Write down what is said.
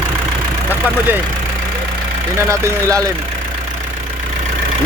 Takpan mo, Jay. Tingnan natin yung ilalim.